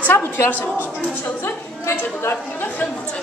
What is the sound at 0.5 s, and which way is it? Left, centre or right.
Speech, left.